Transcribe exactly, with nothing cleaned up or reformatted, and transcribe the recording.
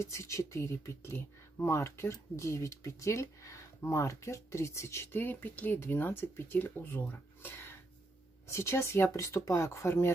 тридцать четыре петли, маркер девять петель, маркер тридцать четыре петли, двенадцать петель узора. Сейчас я приступаю к формированию.